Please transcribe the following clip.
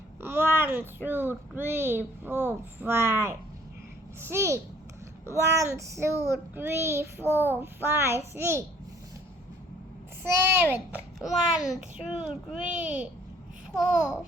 One, two, three, four, five, six. One, two, three, four, five, six, seven. One, two, three, four.